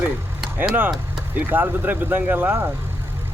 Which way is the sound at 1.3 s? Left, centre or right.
Right.